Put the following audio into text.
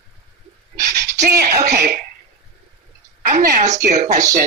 Dan, okay. I'm going to ask you a question.